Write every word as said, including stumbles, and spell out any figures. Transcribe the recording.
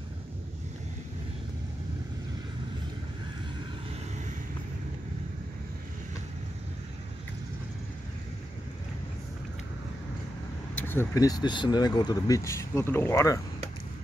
So I finish this and then I go to the beach, go to the water.